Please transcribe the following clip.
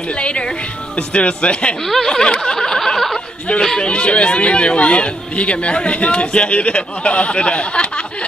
Later. It's still the same. Still the same shit. He get married. Yeah, he did. After that.